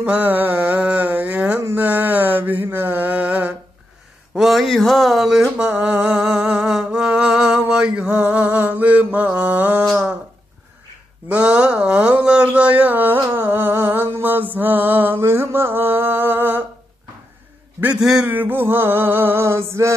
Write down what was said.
Görmeyen evine. Vay halıma, vay halıma, dağlar dayanmaz halıma. Bitir bu hasret.